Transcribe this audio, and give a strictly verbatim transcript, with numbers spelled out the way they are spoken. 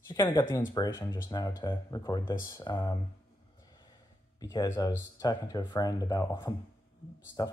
Just kind of got the inspiration just now to record this um, because I was talking to a friend about all the stuff.